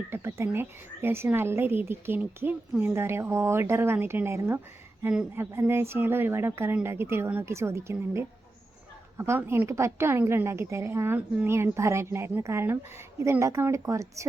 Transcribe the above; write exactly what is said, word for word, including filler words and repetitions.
ഇട്ടപ്പോൾ തന്നെ അത്യാവശ്യം നല്ല രീതിക്ക് എനിക്ക് എന്താ പറയുക ഓർഡർ വന്നിട്ടുണ്ടായിരുന്നു. എന്താ വെച്ച് കഴിഞ്ഞാൽ ഒരുപാട് ആൾക്കാർ ഉണ്ടാക്കി തരുമോ എന്നൊക്കെ ചോദിക്കുന്നുണ്ട്. അപ്പം എനിക്ക് പറ്റുവാണെങ്കിൽ ഉണ്ടാക്കി തരാം എന്ന് ഞാൻ പറഞ്ഞിട്ടുണ്ടായിരുന്നു. കാരണം ഇതുണ്ടാക്കാൻ വേണ്ടി കുറച്ച്.